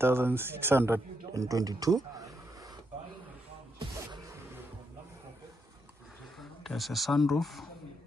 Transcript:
622. There's a sunroof.